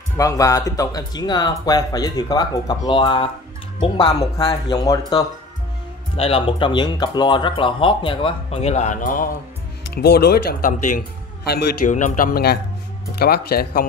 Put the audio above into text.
Vâng, và tiếp tục em Chiến que và giới thiệu các bác một cặp loa 4312 dòng monitor. Đây là một trong những cặp loa rất là hot nha các bác, có nghĩa là nó vô đối trong tầm tiền 20 triệu 500 ngàn. Các bác sẽ không.